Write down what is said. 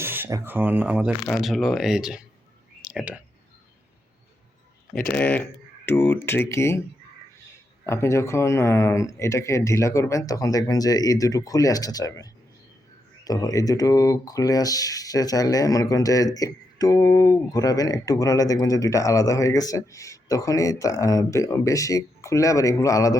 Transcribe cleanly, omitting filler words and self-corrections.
এখন আমাদের কাজ হলো এই যে এটা এটা একটু ট্রিকি। আপনি যখন এটাকে ঢিলা করবেন তখন দেখবেন যে এই দুটো খুলে আসতে চাইবে। তো এই দুটো খুলে আসতে চাইলে মনে করেন যে একটু ঘোরাবেন, একটু ঘোরালে দেখবেন যে দুইটা আলাদা হয়ে গেছে। তখনই বেশি খুললে আবার এগুলো আলাদা।